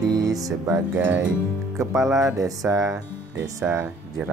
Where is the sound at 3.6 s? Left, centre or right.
Right.